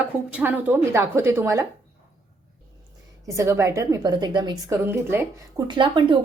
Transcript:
खूप छान होतो. मी दाखवते तुम्हाला. हे सगळं बॅटर मी परत एकदा मिक्स करून घेतलंय. कुठला पण ढोकळा.